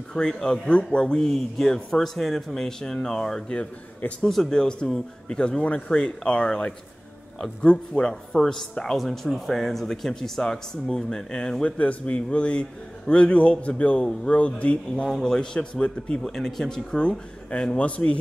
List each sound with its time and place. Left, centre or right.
0.1 s a man's voice: centre
11.8 s a man's voice: left
15.0 s a man's voice: centre
15.3 s a man's voice: left